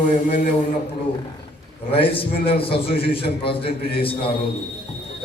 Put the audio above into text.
MLA ఉన్నప్పుడు rice millers association president చేసిన ఆ రోజు.